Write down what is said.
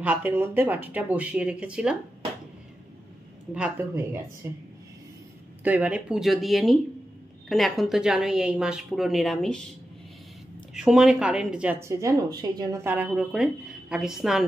ভাতের মধ্যে বাটিটা বসিয়ে রেখেছিলাম, ভাতও হয়ে গেছে। তো এবারে পুজো দিয়ে নিই, কারণ এখন তো জানোই এই মাস পুরো নিরামিষ। সমানে কারেন্ট যাচ্ছে জানো, সেই জন্য তাড়াহুড়ো করে আগে স্নান।